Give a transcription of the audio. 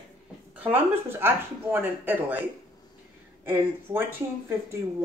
Columbus was actually born in Italy in 1451.